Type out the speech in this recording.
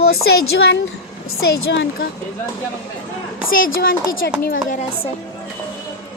वो सेजवान का, सेजवान की चटनी वगैरह सब.